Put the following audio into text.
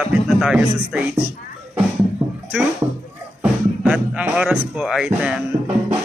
Lapit na tayo sa stage 2. At ang oras po ay 10.